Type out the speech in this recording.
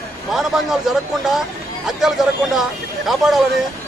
మానభంగాలు జరగకుండా, హత్యలు జరగకుండా కాపాడాలని.